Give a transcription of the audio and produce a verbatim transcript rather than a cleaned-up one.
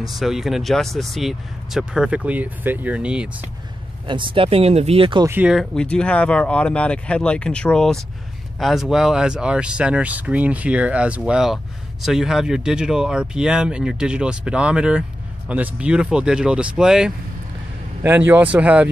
So you can adjust the seat to perfectly fit your needs. And stepping in the vehicle here, we do have our automatic headlight controls as well as our center screen here as well. So you have your digital R P M and your digital speedometer on this beautiful digital display. And you also have